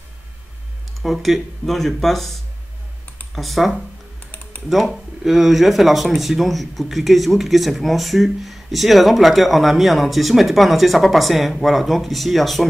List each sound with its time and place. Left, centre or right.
1.0 s speech: centre
4.2 s typing: left
4.6 s speech: centre